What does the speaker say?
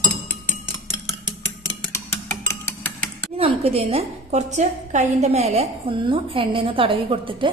ഇനി നമുക്കിതിൽ നിന്ന് കുറച്ച് കൈയിന്റെ മേലെ ഒന്ന് എണ്ണയൊന്ന് തടവി കൊടുത്തിട്ട്.